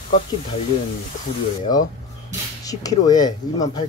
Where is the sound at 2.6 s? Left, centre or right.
Centre.